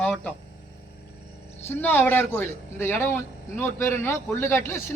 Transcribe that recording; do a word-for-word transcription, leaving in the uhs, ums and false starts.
மாவட்டம் சின்ன ஆவுடையார் கோயில். இந்த இடம் இன்னொரு பேர் என்ன, கொள்ளுக்காட்டில்.